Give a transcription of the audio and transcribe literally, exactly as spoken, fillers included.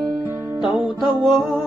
Tawtawa.